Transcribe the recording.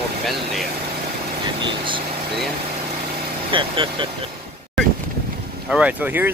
Melnia. All right, so here's